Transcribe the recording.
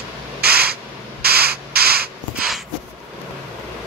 (no speech)